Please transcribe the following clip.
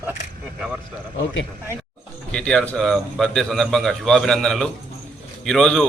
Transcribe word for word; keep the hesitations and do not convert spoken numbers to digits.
Okay. KTR birthday సందర్భంగా శుభాభినందనలు. ఈరోజు.